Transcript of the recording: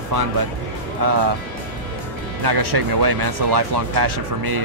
Fun, but you're not gonna shake me away, man. It's a lifelong passion for me.